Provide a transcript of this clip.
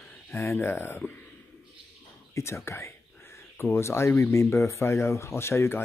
And it's okay, because I remember a photo. I'll show you guys.